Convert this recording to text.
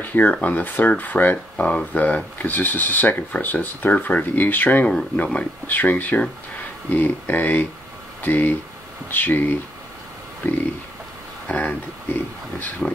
Here on the third fret of the, because this is the second fret, so that's the third fret of the E string. Note my strings here. E, A, D, G, B, and E. This is my